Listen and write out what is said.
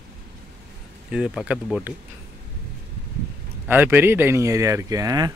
இது பக்கத்து போட்டு, அது பெரிய டைனிங் ஏரியா இருக்குது.